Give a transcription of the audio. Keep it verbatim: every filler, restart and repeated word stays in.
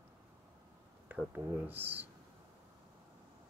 Purple is